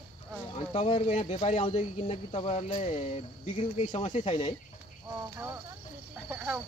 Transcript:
अनि तपाईँहरूको यहाँ व्यापारी आउँछ कि किन्न कि तपाईँहरूले बिक्रीको केही समस्या छैन है?